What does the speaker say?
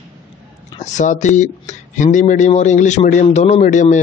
साथ ही हिंदी मीडियम और English medium दोनों मीडियम में।